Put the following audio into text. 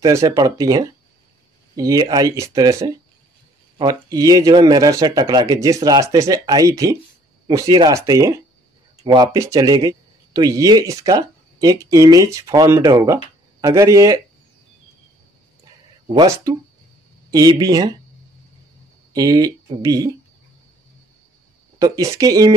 तरह से पड़ती हैं, ये आई इस तरह से, और ये जो है मिरर से टकरा के जिस रास्ते से आई थी उसी रास्ते ये वापस चले गई। तो ये इसका एक इमेज फॉर्म्ड होगा। अगर ये वस्तु ए बी है, ए बी, तो इसके इमेज।